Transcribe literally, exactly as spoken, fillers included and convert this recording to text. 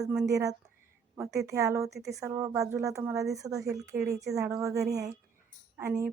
मंदिरात. मग तिथे आलो. तिथे सर्व बाजूला तुम्हाला दिसत असेल केळीचे झाडं वगैरे आहे आणि.